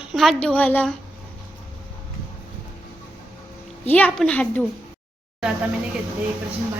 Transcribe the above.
हात धुवायला. ये, आपण हात धुवू. आता मी घेतले इकडे.